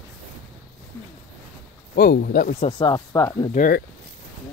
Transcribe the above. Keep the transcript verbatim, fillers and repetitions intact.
Whoa, that was a soft spot in the dirt.